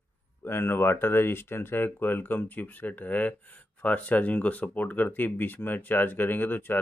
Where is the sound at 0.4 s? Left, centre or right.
Left.